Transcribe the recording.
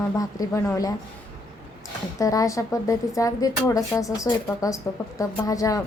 भाकरी बनवल्या. तर अशा पद्धतीचा अगदी थोडासा असा स्वयंपाक असतो, फक्त भाज्या.